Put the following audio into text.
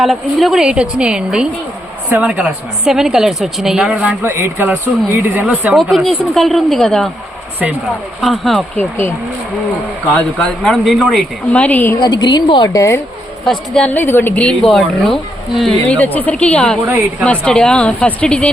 చాలా ఇందులో కూడా 8 వచ్చినాయండి. Seven colours madam. Seven colours వచ్చినాయి. ఇందాక దాంట్లో ఎయిట్ కలర్స్, ఈ డిజైన్ లో సెవెన్. ఓపెన్ చేసిన కలర్ ఉంది కదా? Same colour. ఆహా, ఓకే. కాదు కాదు మేడం, దీంట్లో కూడా ఎయిట్. మరి అది green border first దానిలో. ఇదిగోండి గ్రీన్ బార్డర్. ఇది వచ్చేసరికి ఇది కూడా eight colour. Mustard first design.